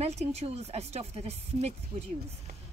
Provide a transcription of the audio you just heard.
Smelting tools are stuff that a smith would use.